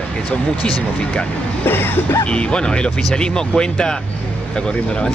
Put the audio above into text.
Que son muchísimos fiscales. Y bueno, el oficialismo cuenta... Está corriendo la bandera.